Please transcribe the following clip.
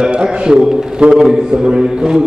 Actual work in submarine code.